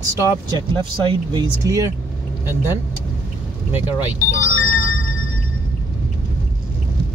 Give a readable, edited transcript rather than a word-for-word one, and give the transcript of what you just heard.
Stop, check left side, way is clear, and then make a right turn.